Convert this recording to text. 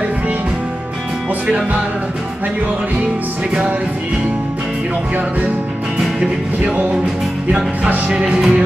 Les filles, on se fait la malle à New Orleans, les gars, les filles, ils l'ont regardé, et puis Pierrot, il a craché.